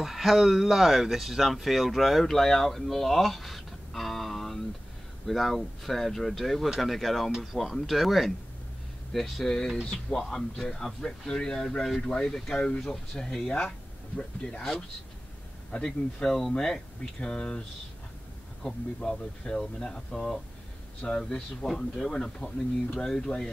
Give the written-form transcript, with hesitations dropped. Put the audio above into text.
Hello, this is Annfield Road, layout in the loft, and without further ado, we're going to get on with what I'm doing. This is what I'm doing. I've ripped the roadway that goes up to here. I've ripped it out. I didn't film it because I couldn't be bothered filming it, I thought. So this is what I'm doing. I'm putting a new roadway